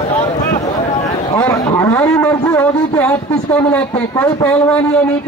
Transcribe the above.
और हमारी मर्जी होगी कि हाथ किसका मिलाते हैं। कोई पहलवान ये नहीं।